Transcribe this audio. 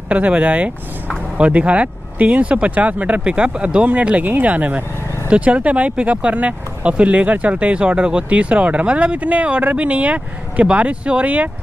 से बजाय, और दिखा रहा है 350 metre pickup, 2 minute लगेंगे जाने में। तो चलते भाई पिकअप करने और फिर लेकर चलते हैं इस ऑर्डर को, तीसरा ऑर्डर। मतलब इतने ऑर्डर भी नहीं है कि बारिश से हो रही है।